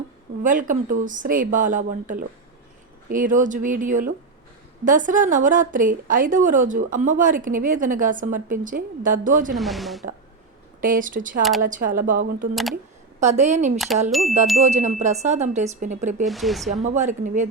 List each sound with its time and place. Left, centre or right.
0.4 s a woman's voice: right
9.6 s speech: centre
10.8 s a woman's voice: right
13.7 s speech: centre
14.6 s a woman's voice: right
16.2 s speech: centre
16.8 s a woman's voice: right